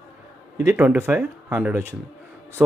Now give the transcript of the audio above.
ఇది 2500 వచ్చింది. సో.